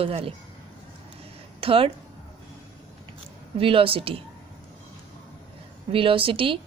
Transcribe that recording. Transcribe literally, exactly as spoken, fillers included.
झाले. Third, velocity velocity.